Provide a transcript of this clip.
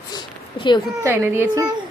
সেই ওষুধটা এনে দিয়েছি।